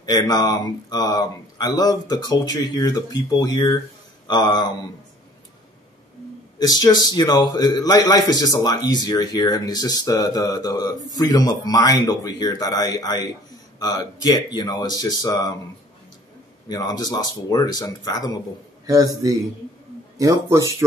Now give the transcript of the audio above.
And I love the culture here, the people here. It's just, you know, life is just a lot easier here, and it's just the freedom of mind over here that I get, you know. It's just, you know, I'm just lost for words. It's unfathomable. Has the infrastructure.